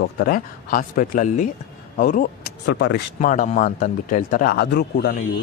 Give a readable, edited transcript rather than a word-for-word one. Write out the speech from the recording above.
ಹೋಗ್ತಾರೆ. ಹಾಸ್ಪಿಟ್ಲಲ್ಲಿ ಅವರು ಸ್ವಲ್ಪ ರೆಸ್ಟ್ ಮಾಡಮ್ಮ ಅಂತಂದ್ಬಿಟ್ಟು ಹೇಳ್ತಾರೆ. ಆದರೂ ಕೂಡ ಇವರು.